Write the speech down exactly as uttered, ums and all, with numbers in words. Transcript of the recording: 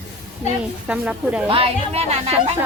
นี่สำหรับผู้ใด ไปแม่น่ะนะ